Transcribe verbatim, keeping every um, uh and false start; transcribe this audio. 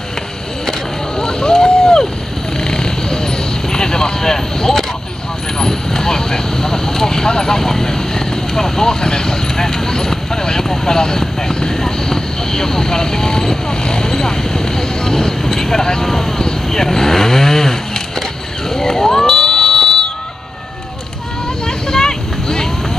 見せてますね。おーという歓声が。そうですね。ただここからが問題。ここからどう攻めるかですね。彼は横からですね。右横からということです。右から入ってます。右から。